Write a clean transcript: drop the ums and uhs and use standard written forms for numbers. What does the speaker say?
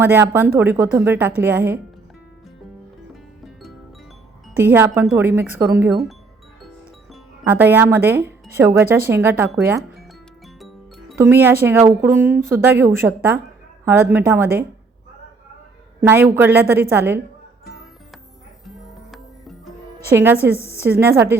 मध्ये आपण थोडी कोथिंबीर टाकली आहे, तीही आपण थोडी मिक्स करून घेऊ. आता यामध्ये शेवगाच्या शेंगा टाकूया. तुम्ही या शेंगा उकडून सुद्धा घेऊ शकता हळद मिठामध्ये, नाही उकडल्या तरी चालेल. शेंगा शिजण्यासाठी.